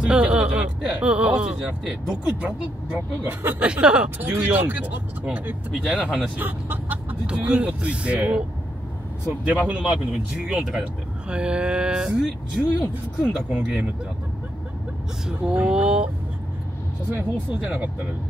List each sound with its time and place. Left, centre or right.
0.0 s speech: centre
5.7 s speech: centre
6.3 s music: right
7.2 s speech: centre
9.5 s speech: centre
15.2 s speech: centre
17.1 s speech: centre